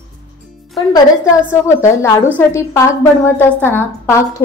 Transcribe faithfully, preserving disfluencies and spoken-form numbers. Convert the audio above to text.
पण बरेचदा असं होतं, लाडूसाठी पाक बनवत असताना पाक.